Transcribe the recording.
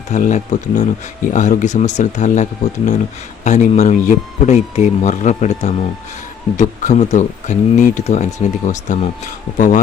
తాళలేకపోతున్నాను, ఈ ఆరోగ్య సమస్యలు తాళలేకపోతున్నాను అని మనం ఎప్పుడైతే మొర్ర పెడతామో, దుఃఖముతో కన్నీటితో ఆయన సన్నిధికి వస్తామో, ఉపవాస.